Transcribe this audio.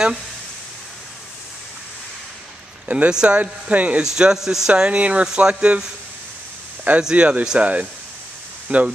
And this side, paint is just as shiny and reflective as the other side. No